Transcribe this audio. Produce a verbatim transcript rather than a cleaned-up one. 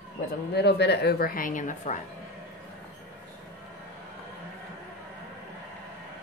With a little bit of overhang in the front.